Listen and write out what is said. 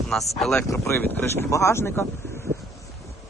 У нас електропривід кришки багажника.